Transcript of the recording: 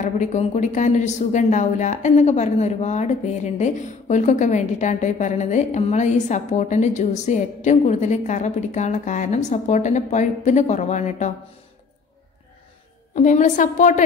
പിടിക്കും, കുടിക്കാനൊരു സുഖം ഉണ്ടാവില്ല എന്നൊക്കെ പറയുന്ന ഒരുപാട് പേരുണ്ട്. ഓൽക്കൊക്കെ വേണ്ടിയിട്ടാണ് കേട്ടോ ഈ പറയണത്. നമ്മളെ ഈ സപ്പോട്ടന്റെ ജ്യൂസ് ഏറ്റവും കൂടുതൽ കറ പിടിക്കാനുള്ള കാരണം സപ്പോട്ടന്റെ പഴുപ്പിന്റെ കുറവാണ് കേട്ടോ. അപ്പോൾ നമ്മൾ സപ്പോട്ട.